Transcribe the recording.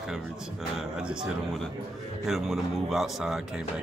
Coverage. I just hit him with a move outside, came back.